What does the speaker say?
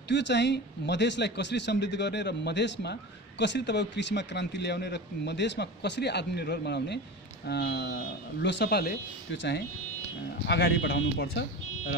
त्यो चाहिँ मधेसलाई कसरी समृद्ध गर्ने र मधेसमा कसरी तपाईँको कृषिमा क्रान्ति ल्याउने र मधेसमा कसरी आत्मनिर्भर बनाउने, लोसपाले त्यो चाहिँ अगाडि बढाउनुपर्छ। र।